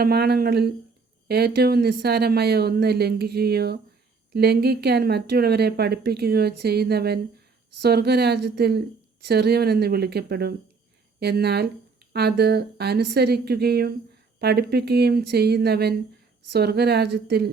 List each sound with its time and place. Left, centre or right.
0.0 s a woman's voice: right